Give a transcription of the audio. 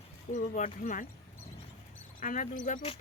পূর্ব বর্ধমান। আমরা দুর্গাপুর।